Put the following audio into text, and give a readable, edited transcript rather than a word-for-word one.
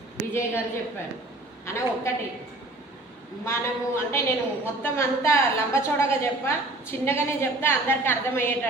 విజయ్ గారు చెప్పారు. అన్న ఒక్కటి మనము అంటే నేను మొత్తం అంతా లంబచోడగా చెప్పా, చిన్నగానే చెప్తా, అందరికీ అర్థమయ్యేటట్టు.